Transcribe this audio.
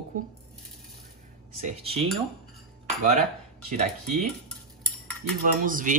Certinho. Agora, tira aqui e vamos ver.